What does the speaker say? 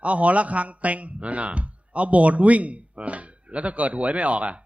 เอาหอระฆังเต็ง นั่นน่ะ เอาโบสถ์วิ่ง เออแล้วถ้าเกิดหวยไม่ออกอ่ะ